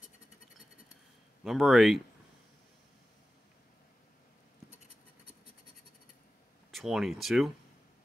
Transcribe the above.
Number 8. 22.